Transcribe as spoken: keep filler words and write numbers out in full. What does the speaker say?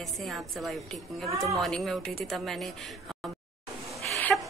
कैसे हैं आप सब? आई ठीक होंगे। अभी तो मॉर्निंग में उठी थी तब मैंने।